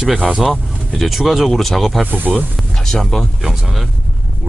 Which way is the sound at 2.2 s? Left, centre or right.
Right.